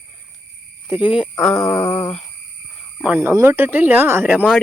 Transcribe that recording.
ഇത്തിരി മണ്ണൊന്നും ഇട്ടിട്ടില്ല, അരമാടി.